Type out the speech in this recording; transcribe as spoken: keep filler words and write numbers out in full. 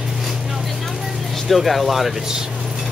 Still got a lot of its.